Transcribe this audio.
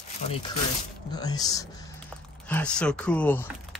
Honeycrisp, nice. That's so cool.